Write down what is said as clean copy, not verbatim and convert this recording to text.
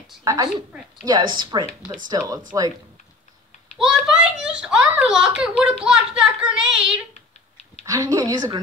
I didn't. Yeah, sprint, but still, it's like. Well, if I had used armor lock, I would have blocked that grenade. I didn't even use a grenade.